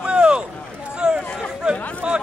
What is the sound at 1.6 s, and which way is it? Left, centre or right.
Speech, right.